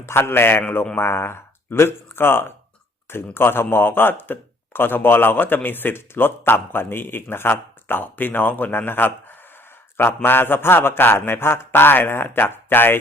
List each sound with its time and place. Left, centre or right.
0.0 s speech: left